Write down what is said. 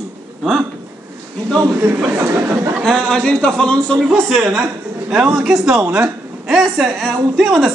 Não é? Então, a gente está falando sobre você, né? É uma questão, né? Esse é o tema dessa.